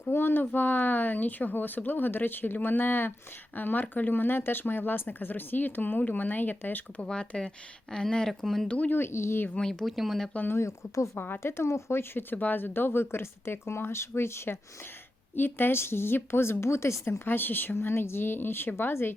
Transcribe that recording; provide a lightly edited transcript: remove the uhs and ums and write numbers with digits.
Силіконова, нічого особливого. До речі, Люмене, марка Люмене теж має власника з Росії, тому Люмене я теж купувати не рекомендую і в майбутньому не планую купувати, тому хочу цю базу довикористати якомога швидше і теж її позбутись, тим паче, що в мене є інші бази.